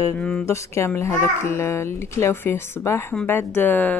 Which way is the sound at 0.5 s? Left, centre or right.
Left.